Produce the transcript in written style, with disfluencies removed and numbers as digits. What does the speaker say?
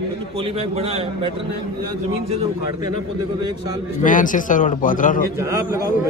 क्योंकि poly bag बड़ा है, पैटर्न है, या जमीन से जो उखाड़ते हैं ना पौधे को तो एक साल main Sirsa road, Bhadra road. जहाँ आप लगाओगे।